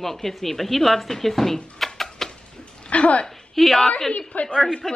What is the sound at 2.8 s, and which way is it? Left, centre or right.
Speech, left.